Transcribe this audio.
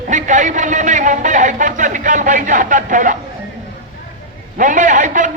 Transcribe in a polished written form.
मी काही बोललो नाही. मुंबई हायकोर्टचा निकाल बाईच्या हातात ठेवला. मुंबई हायकोर्ट.